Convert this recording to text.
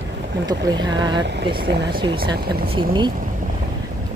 Untuk lihat destinasi wisata di sini.